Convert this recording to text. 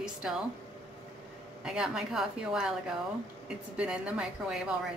Still. I got my coffee a while ago. It's been in the microwave already.